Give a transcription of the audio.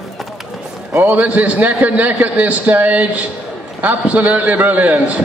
Oh, this is neck and neck at this stage. Absolutely brilliant.